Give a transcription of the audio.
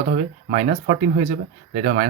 হবে? -14 হয়ে যাবে। তাহলে এটা মাইনাস।